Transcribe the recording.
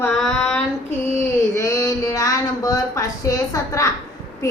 भगवान की जय. लीळा नंबर 517.